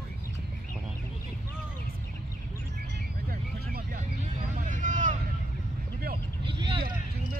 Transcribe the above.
What happened? Right there, push him up, yeah. Get him out of there. Rubio, Rubio, to the middle.